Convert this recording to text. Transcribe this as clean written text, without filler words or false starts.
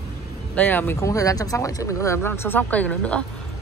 Đây là mình không có thời gian chăm sóc ấy, chứ mình có thời gian chăm sóc cây của nó nữa.